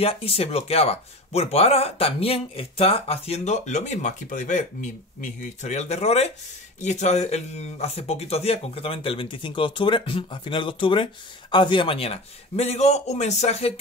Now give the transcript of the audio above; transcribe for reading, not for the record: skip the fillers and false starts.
Y se bloqueaba. Bueno, pues ahora también está haciendo lo mismo. Aquí podéis ver mi historial de errores. Y esto hace poquitos días, concretamente el 25 de octubre, a final de octubre, a las 10 de la mañana. Me llegó un mensaje.